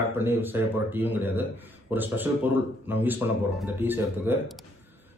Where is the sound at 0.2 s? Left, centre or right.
Centre.